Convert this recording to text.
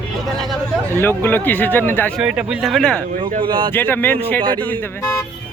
লোকগুলো কিসের জন্য যাচ্ছে এটা বুঝতে হবে না, যেটা মেন সেটা তো বুঝতে হবে।